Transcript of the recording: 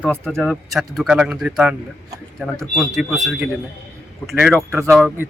वाजता ज्या छाती दुखायला लागल्यानंतर इथं आणलं. त्यानंतर कोणतीही प्रोसेस केली नाही. कुठल्याही डॉक्टरचा.